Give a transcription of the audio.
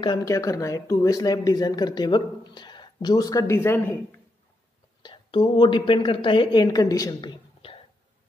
काम क्या करना है, two way slab design करते वक्त जो उसका डिज़ाइन है तो वो डिपेंड करता है एंड कंडीशन पे।